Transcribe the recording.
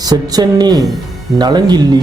செச்சென்னி Nalankilli.